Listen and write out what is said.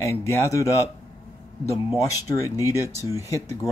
and gathered up the moisture it needed to hit the ground.